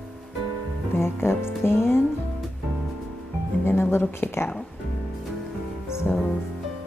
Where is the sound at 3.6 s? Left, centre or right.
Left.